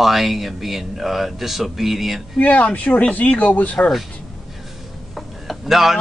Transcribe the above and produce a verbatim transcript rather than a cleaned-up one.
Lying and being uh, disobedient. Yeah, I'm sure his ego was hurt. No,